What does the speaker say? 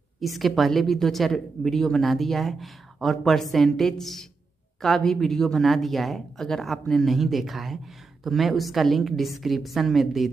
इसके पहले भी 2-4 वीडियो बना दिया है और परसेंटेज का भी वीडियो बना दिया है। अगर आपने नहीं देखा है तो मैं उसका लिंक डिस्क्रिप्शन में दे।